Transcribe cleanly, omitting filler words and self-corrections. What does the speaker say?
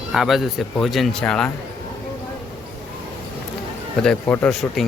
આ બાજુ છે ભોજનશાળા. બધા ફોટો શૂટિંગ.